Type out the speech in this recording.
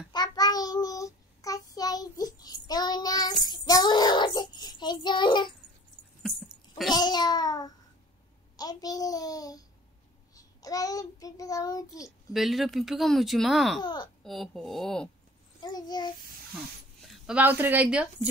ବେଲିର ପିମ୍ପି କାମୁଛି ମା। ଓହୋ। ହଁ ବାବା, ଆଉଥରେ ଗାଇଦିଅ।